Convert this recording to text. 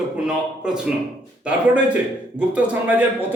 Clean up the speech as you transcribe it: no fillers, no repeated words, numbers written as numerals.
গুরুত্বপূর্ণ প্রশ্ন। তারপর রয়েছে গুপ্ত সাম্রাজ্যের প্রথম